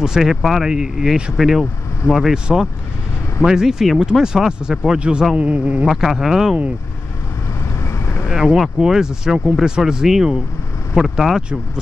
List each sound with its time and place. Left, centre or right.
0.0 s speech: centre
3.4 s speech: centre
5.9 s speech: centre
8.3 s speech: centre